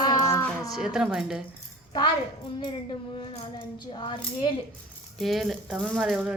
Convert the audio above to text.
Out ஆயிடுச்சு. எத்தனை point? பாரு, 1, 2, 3, 4, 5, 6, 7. 7. தமிழ் மாரி எவ்வளோ?